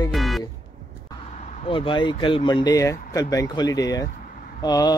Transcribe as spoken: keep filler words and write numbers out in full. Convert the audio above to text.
के लिए। और भाई कल मंडे है, कल बैंक हॉलीडे है। आ,